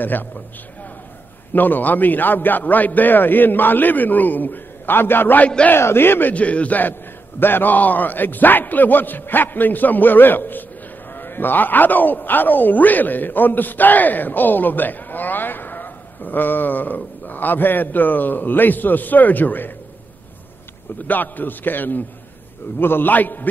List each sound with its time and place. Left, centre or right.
0.0 s a man's voice: left
1.5 s a man's voice: left
6.3 s a man's voice: left
21.1 s a man's voice: left